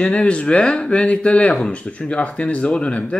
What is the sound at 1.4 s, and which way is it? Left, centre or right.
Speech, centre.